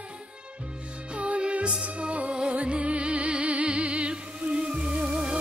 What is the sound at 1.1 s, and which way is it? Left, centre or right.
Music, right.